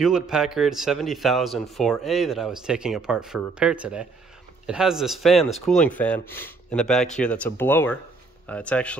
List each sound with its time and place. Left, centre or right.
0.0 s speech: centre